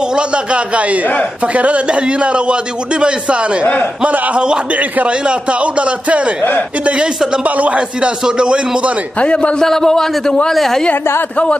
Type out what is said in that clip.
Ula dhaqaaqaaye fakarada dhexdiinana waad igu dhibaysaane, mana ahan wax dhici kara inaad taa u dhalateene. Idhegaysta dhambaal waxaan sidaa soo dhowayn mudane. Haye baldalaba waan idin waale, hayeh dhahaad ka.